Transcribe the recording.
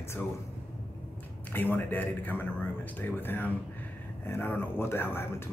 So he wanted daddy to come in the room and stay with him. And I don't know what the hell happened to